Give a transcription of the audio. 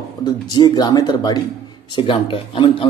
অর্থাৎ যে গ্রামে তার বাড়ি সে গ্রামটা। আমি